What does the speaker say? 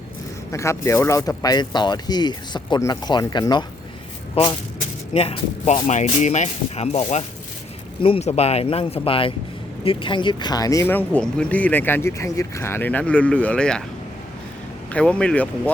นะครับ เดี๋ยวเราจะไปต่อที่สกลนครกันเนาะ ก็ เนี่ยเบาะใหม่ดีไหมถามบอกว่า นุ่มสบายนั่งสบาย ยืดแข้งยืดขานี่ไม่ต้องห่วงพื้นที่ในการยืดแข้งยืดขาเลยนะเหลือๆเลยอ่ะ ใครว่าไม่เหลือผมก็